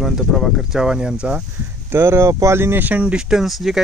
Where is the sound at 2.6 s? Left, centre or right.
Right.